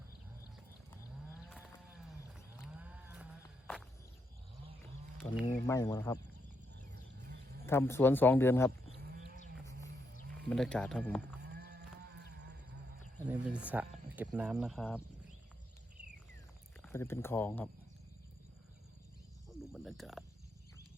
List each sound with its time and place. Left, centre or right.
2.6 s a sound: centre
3.7 s walk: centre
5.5 s speech: centre
7.7 s speech: centre
10.5 s speech: centre
11.4 s livestock: right
13.2 s speech: centre
16.8 s speech: centre
19.5 s speech: centre